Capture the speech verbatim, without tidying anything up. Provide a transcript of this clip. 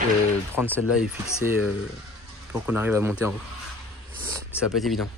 Euh, prendre celle-là et fixer euh, pour qu'on arrive à monter en haut. Ça va pas être évident.